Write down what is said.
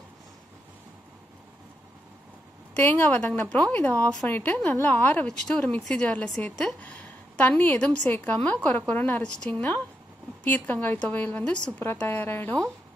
தேங்காய் வதங்கினப்புறம் இதை ஆஃப் பண்ணிவிட்டு நல்லா ஆற வச்சுட்டு ஒரு மிக்சி ஜாரில் சேர்த்து தண்ணி எதுவும் சேர்க்காம கொர கொரன்னு அரைச்சிட்டிங்கன்னா பீர்க்கங்காய் துவையல் வந்து சூப்பராக தயாராகிடும்.